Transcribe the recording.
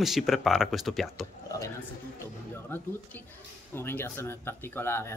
Come si prepara questo piatto? Allora, innanzitutto buongiorno a tutti, un ringraziamento particolare.